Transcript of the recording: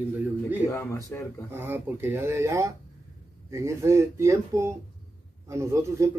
Donde yo vivía. Le quedaba más cerca. Ajá, porque ya de allá, en ese tiempo, a nosotros siempre.